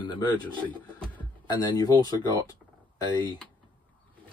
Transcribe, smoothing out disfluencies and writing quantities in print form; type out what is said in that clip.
An emergency. And then you've also got a